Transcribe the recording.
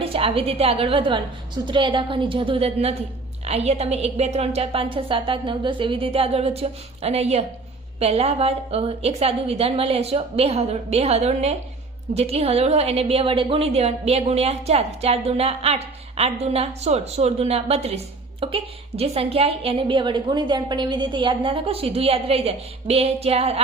છે. આવી રીતે આગળ વધવાનું, સૂત્ર યાદ રાખવાની જરૂર જ નથી. અહીંયા તમે 1, 2, 3, 4, 5, 6, 7, 8, 9, 10 એવી રીતે આગળ વધશો. અને અહીંયા પહેલા વાર એક સાદું વિધાનમાં લેશો બે હરોળ. બે હરોળને જેટલી હરોળ હોય એને બે વડે ગુણી દેવાની. 2 ગુણ્યા 4, 4 દુના 8, 8 દુના 16, 16 દુના 32. ઓકે, જે સંખ્યા આવી એને બે વડે ગુણી દેવાની, પણ એવી રીતે યાદ ના રાખો, સીધું યાદ રહી જાય. 2, 4.